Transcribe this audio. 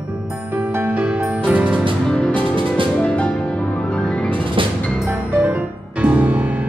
(no speech)